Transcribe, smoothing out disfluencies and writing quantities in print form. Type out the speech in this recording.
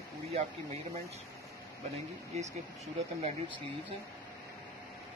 पूरी आपकी मेजरमेंट्स बनेंगी। ये इसके खूबसूरत एम्ब्रॉयडरी स्लीव्स हैं।